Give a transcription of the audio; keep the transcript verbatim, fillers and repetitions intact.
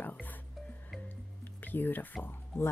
Beautiful.